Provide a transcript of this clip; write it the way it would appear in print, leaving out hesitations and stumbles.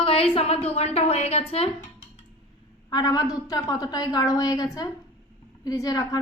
Guys, আমার 2 ঘন্টা হয়ে গেছে আর আমার দুধটা কতটাই গাঢ় হয়ে গেছে ফ্রিজে রাখার।